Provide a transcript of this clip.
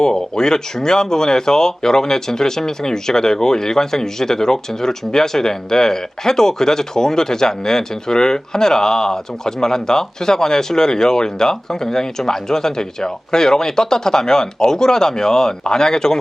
오히려 중요한 부분에서 여러분의 진술의 신빙성이 유지가 되고 일관성이 유지되도록 진술을 준비하셔야 되는데, 해도 그다지 도움도 되지 않는 진술을 하느라 좀 거짓말한다? 수사관의 신뢰를 잃어버린다? 그건 굉장히 좀 안 좋은 선택이죠. 그래서 여러분이 떳떳하다면, 억울하다면, 만약에 조금